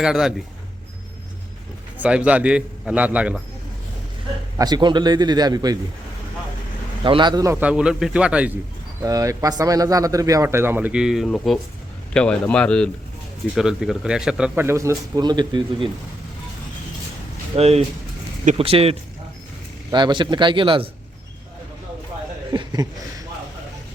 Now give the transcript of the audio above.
गाठ झाली, साहेब झाले आणि नाद लागला. अशी कोंड लई दिली ते आम्ही पहिली, तेव्हा नादच नव्हता, उलट भीती वाटायची. एक 5-6 महिना झाला तरी बिया वाटायचं आम्हाला की नको ठेवायला, मारल, ती करल, ती करल. या क्षेत्रात पडल्यापासूनच पूर्ण भीती गेली. ऐ दीपक शेठ, साहेबा शेटने काय केलं आज?